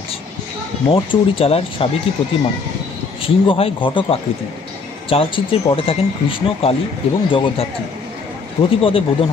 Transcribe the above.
মঠচৌরি চালার সাবেকি প্রতিমা সিংহ হয় ঘটক আকৃতি। চালচিত্রের পটে থাকেন কৃষ্ণ, কালী এবং জগদ্ধাত্রী। প্রতিপদে বোধন।